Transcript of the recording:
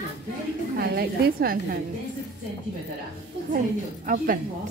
I like this one, honey. Open.